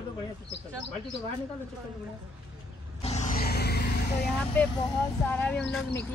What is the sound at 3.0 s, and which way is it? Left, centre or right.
Vehicle, centre.